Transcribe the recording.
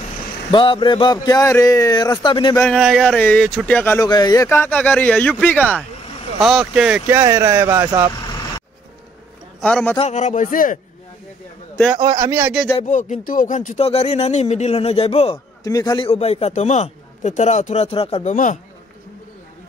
बाप रे बाप, क्या है रे, रास्ता भी नहीं बनाया रे, ये छुटिया का लोग है। ये कहाँ का गाड़ी है? यूपी का। ओके, क्या है रहा है भाई साहब? আর মাথা খারাপ হয়েছে। তে আমি আগে যাইব, কিন্তু ওখান ছোট গাড়ি নানি মিডিল হনো যাইব। তুমি খালি উবাই কাটো মা, তে তারা থোড়া থোড়া কাটবো মা।